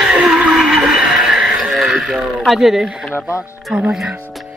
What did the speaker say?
There we go. I did it. Open that box. Oh my gosh.